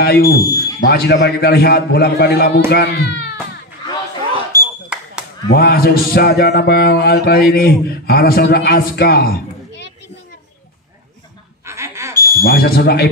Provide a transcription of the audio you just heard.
Ayu masih dapat kita lihat bola kembali dilakukan. Masuk saja nama kali ini arah saudara Aska. Masih saudara.